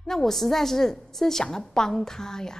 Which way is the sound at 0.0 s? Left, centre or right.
Centre.